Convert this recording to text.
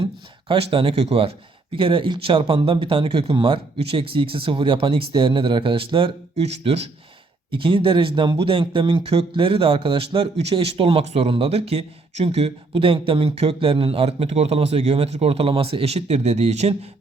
Kaç tane kökü var? Bir kere ilk çarpandan bir tane köküm var. 3 eksi x'i 0 yapan x değeri nedir arkadaşlar? 3'tür. İkinci dereceden bu denklemin kökleri de arkadaşlar 3'e eşit olmak zorundadır ki. Çünkü bu denklemin köklerinin aritmetik ortalaması ve geometrik ortalaması eşittir dediği için.